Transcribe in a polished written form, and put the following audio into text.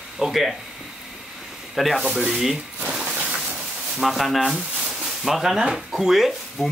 Oke. Tadi aku beli makanan kue.